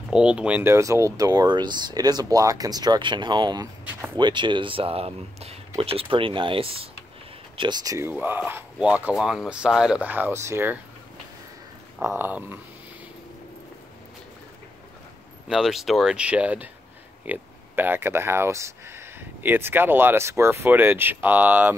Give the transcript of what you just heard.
Old windows, old doors. It is a block construction home, which is pretty nice. Just to walk along the side of the house here. Another storage shed. You get back of the house. It's got a lot of square footage.